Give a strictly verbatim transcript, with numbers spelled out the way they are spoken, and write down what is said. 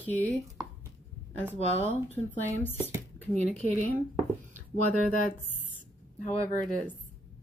Key as well, twin flames, communicating, whether that's however it is.